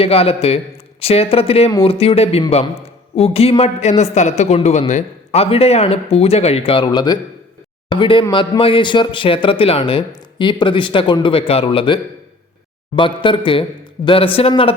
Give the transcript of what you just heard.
കാലത്ത് ക്ഷേത്രത്തിലെ മൂർത്തിയുടെ ബിംബം ഉഖിമഠ് എന്ന സ്ഥലത്ത് കൊണ്ടുവന്ന് അവിടെയാണ് പൂജ കഴിക്കാറുള്ളത്. അവിടെ മദ്മഹേശ്വർ ക്ഷേത്രത്തിലാണ് ഈ പ്രതിഷ്ഠ കൊണ്ടുവെക്കാറുള്ളത്. ഭക്തർക്ക് ദർശനം.